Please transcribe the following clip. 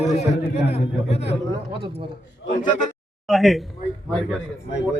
परत एकदा आणण्याचा आहे.